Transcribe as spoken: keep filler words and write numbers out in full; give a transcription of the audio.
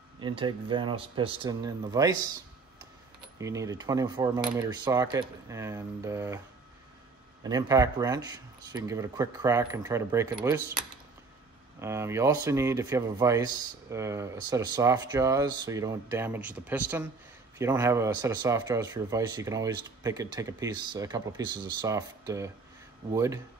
Intake Vanos piston in the vise. You need a twenty-four millimeter socket and uh, an impact wrench so you can give it a quick crack and try to break it loose. Um, you also need, if you have a vise, uh, a set of soft jaws so you don't damage the piston. If you don't have a set of soft jaws for your vise, you can always pick it, take a piece, a couple of pieces of soft uh, wood.